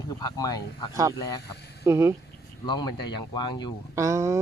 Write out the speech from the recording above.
คือผักใหม่ผัก ครับ มีดแรกครับ อือฮึ ร่องมันจะยังกว้างอยู่ อ่า